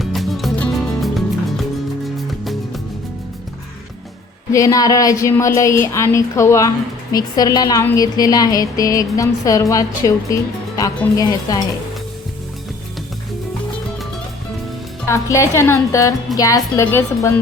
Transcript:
जे नारळाची मलई आणि खवा मिक्सरला लावून घेतलेला आहे ते एकदम सर्वात शेवटी टाकून घ्यायचं आहे. टाकल्याच्या नंतर गॅस लगेच बंद.